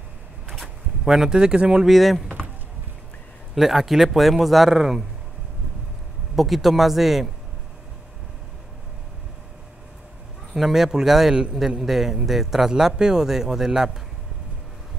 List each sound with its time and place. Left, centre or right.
0.5 s a sound: centre
1.1 s a man's voice: centre
1.9 s speech: centre
3.5 s speech: centre
6.3 s speech: centre
10.5 s a man's voice: centre